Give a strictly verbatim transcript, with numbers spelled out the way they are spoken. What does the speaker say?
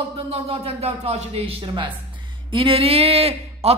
Attığından zaten delta H'ı değiştirmez. İleri.